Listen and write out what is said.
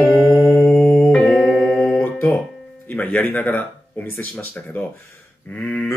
と今やりながらお見せしましたけど、